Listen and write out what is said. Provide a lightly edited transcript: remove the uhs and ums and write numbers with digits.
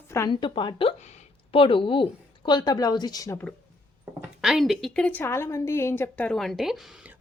Front part పొడవు కొలత blouse ఇచ్చినప్పుడు. అండ్ ఇక్కడ చాలామంది ఏం చెప్తారు అంటే,